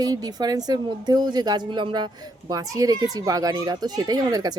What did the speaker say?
এই ডিফারেন্সের মধ্যেও যে গাছগুলো আমরা বাঁচিয়ে রেখেছি বাগানিরা, তো সেটাই আমাদের কাছে।